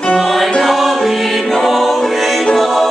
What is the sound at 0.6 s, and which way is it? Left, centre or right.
Choir, centre.